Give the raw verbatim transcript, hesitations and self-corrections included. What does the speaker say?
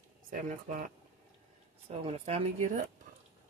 Seven o'clock. So when the family get up,